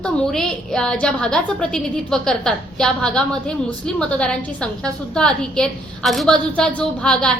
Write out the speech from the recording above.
मोरे ज्या भागाचं प्रतिनिधित्व करतात त्या भागामध्ये मुस्लिम मतदारांची संख्या सुद्धा अधिक आहे. आजूबाजूचा जो भाग आहे.